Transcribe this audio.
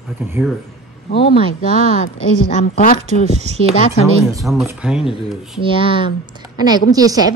I can hear it. Oh my God, I'm glad to hear that, honey. I'm telling You how much pain it is. Yeah. Cái này cũng chia sẻ.